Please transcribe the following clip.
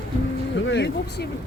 7시부터.